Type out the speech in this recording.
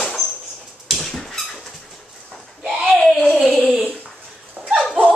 Yay! Good boy.